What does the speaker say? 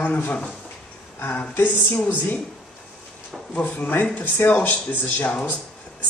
Навън. Тези силози в момента все още, за жалост,